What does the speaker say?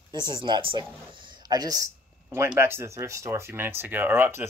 This is nuts. Like, I just went back to the thrift store a few minutes ago, or up to the